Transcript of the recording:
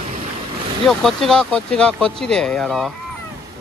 リオ、こっち側、こっち側、こっちでやろう。